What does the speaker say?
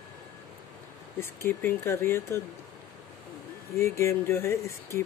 Skipping कर रही है, तो ये गेम जो है स्कीप।